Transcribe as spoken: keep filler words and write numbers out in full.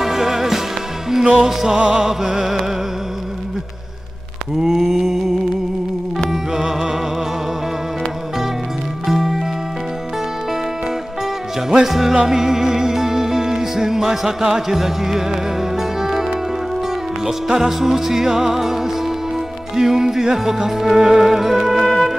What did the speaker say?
No saben jugar. Ya no es la misma esa calle de ayer, los caras sucias y un viejo café.